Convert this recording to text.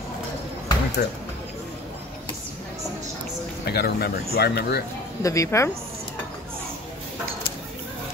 Let me see. I gotta remember. Do I remember it? The V-Perm?